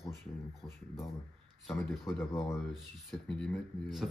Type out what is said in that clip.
Grosse, grosse barbe. Ça permet des fois d'avoir 6-7 mm, mais. Ça.